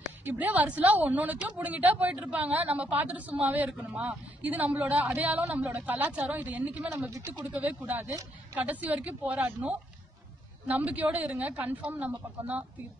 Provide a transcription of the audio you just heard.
இப்படியே வருஷலா ஒன்னொன்னுத்தையும் புடுங்கிட்டே போயிட்டு இருப்பாங்க. நம்ம பார்த்துட்டு சும்மாவே இருக்கணுமா? இது நம்மளோட அடையாளம், நம்மளோட கலாச்சாரம். இது என்னைக்குமே நம்ம விட்டு கொடுக்கவே கூடாது. கடைசி வரைக்கும் போராடணும். நம்பிக்கையோட இருங்க. கன்ஃபார்ம் நம்ம பக்கம் தான் தீர்ப்பு.